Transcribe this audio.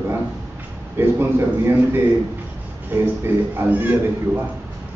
¿Verdad? Es concerniente al día de Jehová.